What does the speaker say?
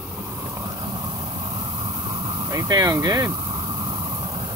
They sound good.